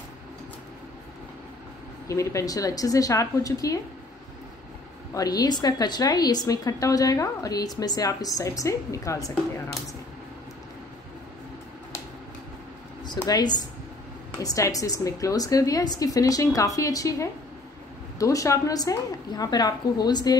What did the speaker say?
ये मेरी पेंसिल अच्छे से शार्प हो चुकी है और ये इसका कचरा है, ये इसमें इकट्ठा हो जाएगा और ये इसमें से आप इस टाइप से निकाल सकते हैं आराम से। सो गाइज, इस टाइप से इसमें क्लोज कर दिया। इसकी फिनिशिंग काफ़ी अच्छी है। दो शार्पनर्स हैं, यहाँ पर आपको होल्स दे।